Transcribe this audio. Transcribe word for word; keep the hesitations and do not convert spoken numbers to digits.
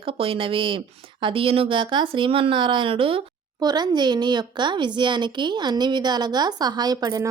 పోయినవి. అదియునుగాక శ్రీమన్నారాయణుడు పురంజయుని యొక్క విజయానికి అన్ని విధాలుగా సహాయపడెను.